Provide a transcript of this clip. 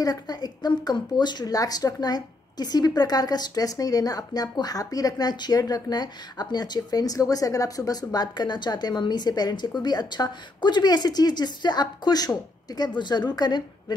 रखना, एकदम composed relaxed रखना है, किसी भी प्रकार का स्ट्रेस नहीं लेना, अपने आप को हैप्पी रखना है, चीयर्ड रखना है। अपने अच्छे फ्रेंड्स लोगों से अगर आप सुबह सुबह बात करना चाहते हैं, मम्मी से, पेरेंट्स से, कोई भी अच्छा कुछ भी ऐसी चीज़ जिससे आप खुश हो, ठीक है, वो ज़रूर करें।